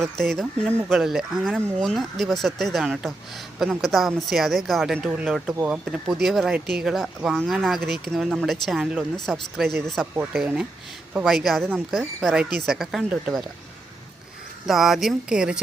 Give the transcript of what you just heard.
പുറത്തേതും പിന്നെ മുകളിൽ, അങ്ങനെ 3 ദിവസത്തെ ഇതാണ് കേട്ടോ. അപ്പോൾ നമുക്ക് താമസിയാതെ ഗാർഡൻ ടൂറിലോട്ട് പോകാം. പിന്നെ പുതിയ വെറൈറ്റികൾ വാങ്ങാൻ ആഗ്രഹിക്കുന്നവർ നമ്മുടെ ചാനലൊന്ന് സബ്സ്ക്രൈബ് ചെയ്ത് സപ്പോർട്ട് ചെയ്യണേ. അപ്പോൾ വൈകാതെ നമുക്ക് വെറൈറ്റീസൊക്കെ കണ്ടിട്ട് വരാം. ഇതാദ്യം കയറി.